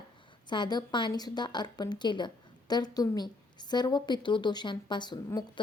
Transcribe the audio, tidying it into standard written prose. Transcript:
साधं पाणीसुद्धा अर्पण केलं तर तुम्ही सर्व पितृदोषांपासून मुक्त.